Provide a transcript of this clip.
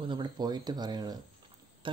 അപ്പോൾ നമ്മുടെ പോയറ്റ് പറയാണ്.